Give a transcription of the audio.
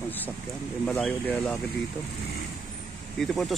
Ang sasakyan. Eh, malayo nilalakad dito. Dito po ito.